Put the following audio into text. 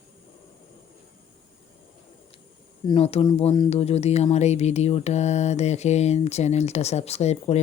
নতুন বন্ধু যদি আমার এই ভিডিওটা দেখেন, চ্যানেলটা সাবস্ক্রাইব করে।